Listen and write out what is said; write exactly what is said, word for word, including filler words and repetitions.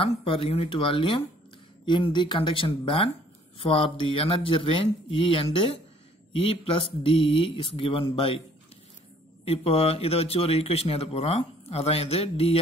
Per unit volume in the conduction band for the energy range E and E plus D E is given by. இப்போ இதை வச்சு ஒரு equation எழுத போகிறோம். அதான் இது. D.